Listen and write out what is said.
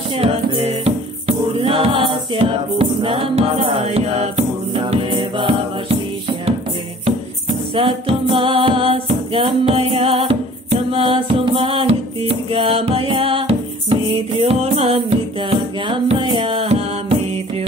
Purnasya Purnamadaya Purnameva Vashishyate. Satoma Sadgamaya Tamasoma Jyotirgamaya Mrityormamritagamaya.